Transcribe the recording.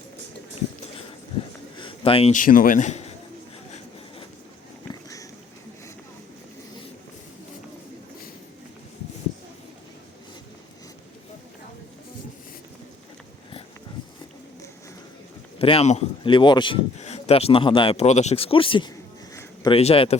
Та інші новини. Прямо ліворуч теж нагадаю продаж екскурсій. Приїжджаєте.